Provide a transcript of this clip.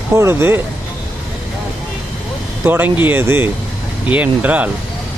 எப்பொழுது தொடங்கியது என்றால்,